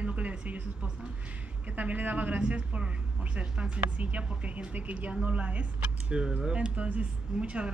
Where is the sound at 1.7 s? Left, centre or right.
Right.